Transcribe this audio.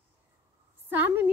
Самыми